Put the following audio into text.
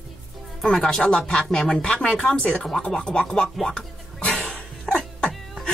Oh my gosh, I love Pac-Man. When Pac-Man comes, they like walk, walk, walk, walk, walk.